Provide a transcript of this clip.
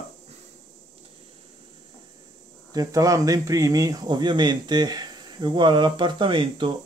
Delta lambda in primi ovviamente è uguale all'appartamento.